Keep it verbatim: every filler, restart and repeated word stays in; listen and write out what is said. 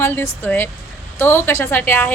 दिसतोय तो कशासाठी आहे?